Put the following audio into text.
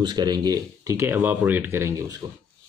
करेंगे, ठीक है, एवापोरेट करेंगे उसको।